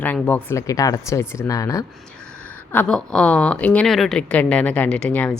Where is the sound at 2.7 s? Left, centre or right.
Centre.